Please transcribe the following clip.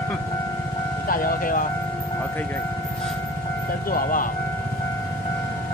你大姐 OK 吗？好，可以可以。撑住好不好？